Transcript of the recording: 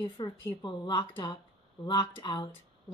For people locked up, locked out,